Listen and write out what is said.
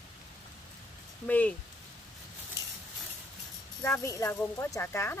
Mì. Gia vị là gồm có chả cá.